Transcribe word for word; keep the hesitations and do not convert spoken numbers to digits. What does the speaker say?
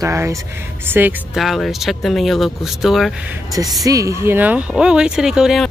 Guys, six dollars. Check them in your local store to see, you know, or wait till they go down.